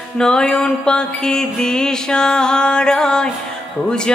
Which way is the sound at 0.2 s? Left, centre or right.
Centre.